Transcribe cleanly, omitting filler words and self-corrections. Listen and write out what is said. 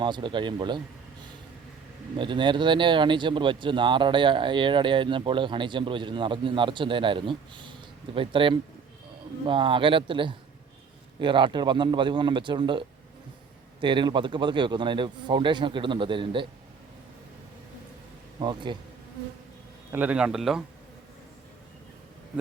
മാസം കൂടെ കഴിയുമ്പോൾ. ഇത് നേരത്തെ തന്നെ ഹണി ചേമ്പർ വെച്ചിരുന്നു. 6 അട 7 അടയായിരുന്നപ്പോൾ ഹണി ചേമ്പർ വെച്ചിരുന്നു. നിറച്ചും തേനായിരുന്നു. ഇതിപ്പോൾ ഇത്രയും അകലത്തിൽ ഈ റാട്ടുകൾ 12 13 വെച്ചുകൊണ്ട് തേനുകൾ പതുക്കെ പതുക്കെ വെക്കുന്നുണ്ട്. അതിന്റെ ഫൗണ്ടേഷനൊക്കെ ഇടുന്നുണ്ട് തേനിന്റെ. ഓക്കെ, എല്ലാവരും കണ്ടല്ലോ.